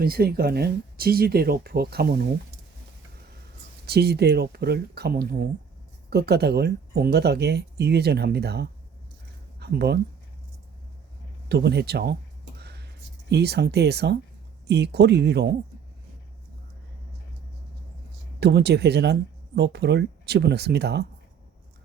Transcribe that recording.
시간은 지지대 로프 감은 후, 지지대 로프를 감은 후 끝가닥을 원가닥에 2회전합니다. 한 번, 두 번 했죠. 이 상태에서 이 고리 위로 두 번째 회전한 로프를 집어넣습니다.